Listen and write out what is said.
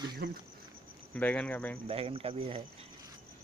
बैगन का पेड़। बैगन का भी है।